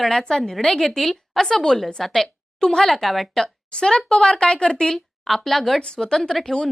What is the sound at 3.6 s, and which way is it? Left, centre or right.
A woman's voice, centre.